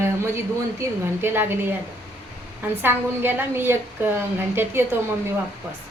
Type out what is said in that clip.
म्हणजे 2-3 घंटे लागले यायला. आणि सांगून गेला, मी एक घंट्यात येतो मम्मी वापस.